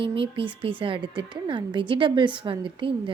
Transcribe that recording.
piece பீஸாக எடுத்துட்டு நான் வெஜிடபிள்ஸ் வந்துட்டு இந்த